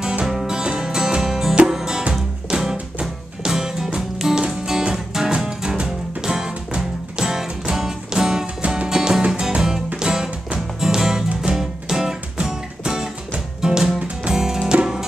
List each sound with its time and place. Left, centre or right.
0.3 s music: centre
13.9 s music: right
14.3 s music: centre